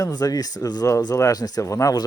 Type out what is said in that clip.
залежності, вона вже.